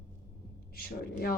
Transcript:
Şöyle yağ.